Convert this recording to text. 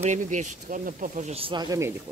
Време беше така на папа слага медико.